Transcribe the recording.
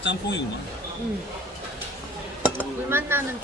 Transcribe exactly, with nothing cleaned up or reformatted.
짬뽕이구만. 응. 불맛 나는.